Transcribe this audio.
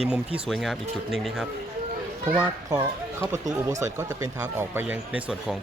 มีมุมที่สวยงามอีกจุดหนึ่งนะครับ เพราะว่าพอเข้าประตูอุโบสถก็จะเป็นทางออกไปยังในส่วนของ